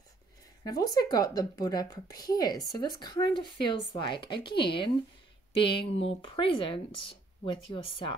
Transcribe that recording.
And I've also got the Buddha prepares. So this kind of feels like, again, being more present with yourself.